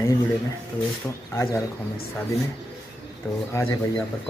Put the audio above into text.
नई वीडियो में। तो दोस्तों आज आ रखा हूँ मैं शादी में। तो आज है भाई यहाँ पर।